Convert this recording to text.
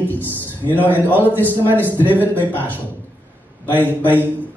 And all of this naman is driven by passion, by